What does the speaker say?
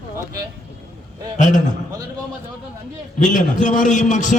Okay. Right అన్న. మొదటి బహుమతి ఎవరితో? వీళ్ళేనా వారు ఎం అక్ష.